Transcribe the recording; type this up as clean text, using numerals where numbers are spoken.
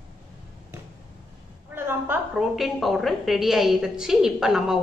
அவ்வளோதான்ப்பா, protein powder ready ஆயிருச்சு. இப்போ நம்ம